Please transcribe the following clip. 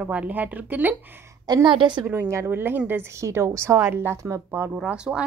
አላህ ያድርግልን እና ደስ ብሎኛል ወላሂ እንደዚህ ሂደው ሰው አላት መባሉ ራሱ።